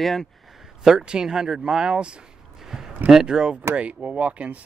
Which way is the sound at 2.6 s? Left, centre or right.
Centre.